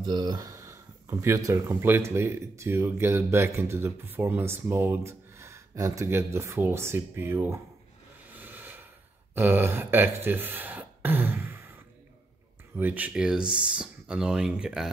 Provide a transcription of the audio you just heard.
The computer completely to get it back into the performance mode and to get the full CPU active, which is annoying.